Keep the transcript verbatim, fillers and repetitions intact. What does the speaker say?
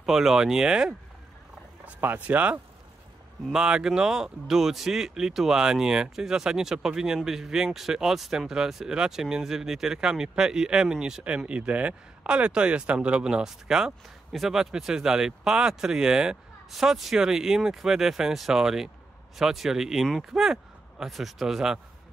Polonie, spacja, Magno Duci Lituanie. Czyli zasadniczo powinien być większy odstęp raczej między literkami P i M niż M i D, ale to jest tam drobnostka. I zobaczmy, co jest dalej. Patrie sociori imque defensori. Sociori imque? A cóż to za